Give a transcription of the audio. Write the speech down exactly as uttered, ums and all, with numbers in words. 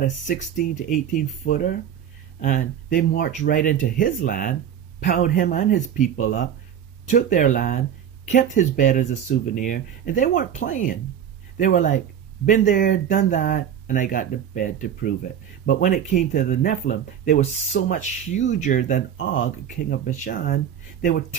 A sixteen to eighteen footer, and they marched right into his land, pound him and his people up, took their land, kept his bed as a souvenir, and they weren't playing. They were like, been there, done that, and I got the bed to prove it. But when it came to the Nephilim, they were so much huger than Og, king of Bashan. They were